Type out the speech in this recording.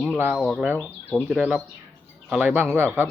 ผมลาออกแล้ว ผมจะได้รับ อะไรบ้างหรือเปล่าครับ